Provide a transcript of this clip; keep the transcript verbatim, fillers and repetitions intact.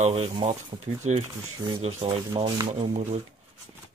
Regelmatig computers, dus Windows is al helemaal niet heel moeilijk.